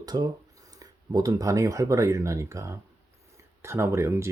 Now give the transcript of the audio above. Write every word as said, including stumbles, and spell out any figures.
모든 반응이 활발하게 일어나니까 탄화물의 응집.